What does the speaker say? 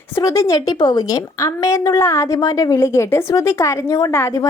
ശ്രുതി ഞെട്ടിപ്പോവുകയും അമ്മയെന്നുള്ള ആദിമോന്റെ വിളി കേട്ട് ശ്രുതി കരഞ്ഞുകൊണ്ട് ആദിമോൻ